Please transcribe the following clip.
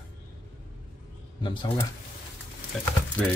5-6 gram. Đấy, về.